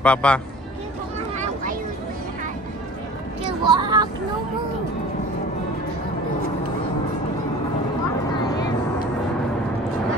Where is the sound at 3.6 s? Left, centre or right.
Centre.